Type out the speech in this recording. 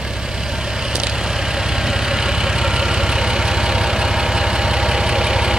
(no speech)